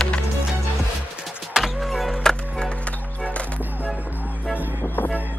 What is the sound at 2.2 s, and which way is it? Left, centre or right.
Music, centre.